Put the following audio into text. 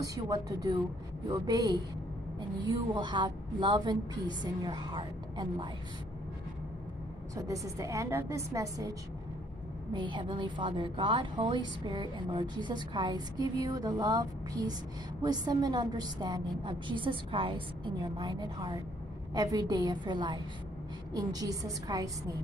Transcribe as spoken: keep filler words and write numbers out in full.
You what to do, you obey, and you will have love and peace in your heart and life. So this is the end of this message. May Heavenly Father God, Holy Spirit, and Lord Jesus Christ give you the love, peace, wisdom, and understanding of Jesus Christ in your mind and heart every day of your life. In Jesus Christ's name.